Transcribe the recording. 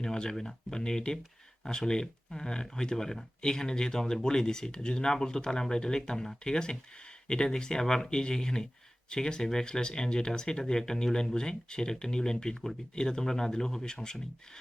নেওয়া যাবে না বা নেগেটিভ আসলে হইতে পারে না। এখানে যেহেতু আমাদের বলেই দিছি, এটা যদি না বলতো তাহলে আমরা এটা লিখতাম না, ঠিক আছে? এটা দেখছি। আবার এই যে এখানে, ঠিক আছে, ব্যাকস্ল্যাশ এন যেটা আছে এটা দিয়ে একটা নিউ লাইন বোঝাই, সেটা একটা new line print করবে। এটা তোমরা না দিলেও হবে, সমস্যা নেই।